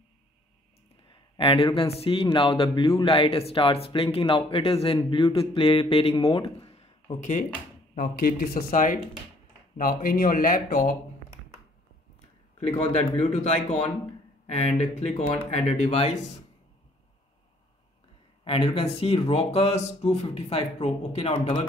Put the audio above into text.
And you can see now the blue light starts blinking. Now it is in Bluetooth pairing mode. Okay, now keep this aside. Now in your laptop, click on that Bluetooth icon and click on add a device. And you can see Rockerz 255 Pro. Okay, now double